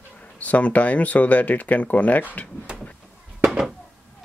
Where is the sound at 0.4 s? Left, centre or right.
Left.